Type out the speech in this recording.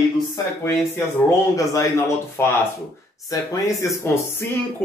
Sequências longas aí na Lotofácil. Sequências com 5